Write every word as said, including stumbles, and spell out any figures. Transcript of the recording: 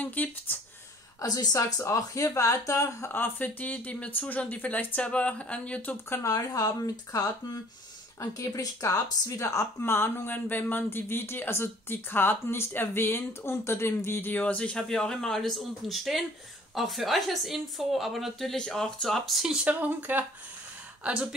Gibt. Also ich sage es auch hier weiter, für die, die mir zuschauen, die vielleicht selber einen YouTube-Kanal haben mit Karten. Angeblich gab es wieder Abmahnungen, wenn man die Video, also die Karten nicht erwähnt unter dem Video. Also ich habe ja auch immer alles unten stehen, auch für euch als Info, aber natürlich auch zur Absicherung. Ja. Also